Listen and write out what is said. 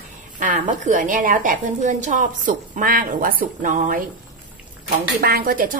มะเขือเนี่ยแล้วแต่เพื่อนๆชอบสุกมากหรือว่าสุกน้อย ของที่บ้านก็จะช